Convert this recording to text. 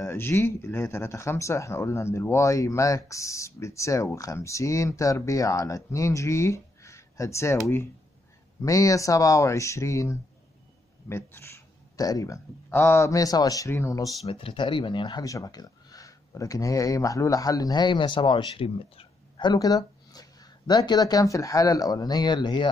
G اللي هي 3 5. إحنا قلنا ان ال Y max بتساوي 50 تربيع على 2 g، هتساوي 127 متر تقريبا، 127.5 متر تقريبا، يعني حاجة شبه كده، ولكن هي إيه؟ محلولة حل نهائي 127 متر. حلو كده. ده كده كان في الحالة الأولانية اللي هي.